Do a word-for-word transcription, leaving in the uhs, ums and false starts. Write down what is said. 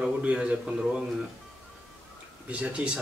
दुइ हाजार पन्द्र'आव आङो बिजाथि।